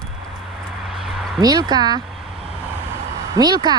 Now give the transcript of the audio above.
Milka! Milka!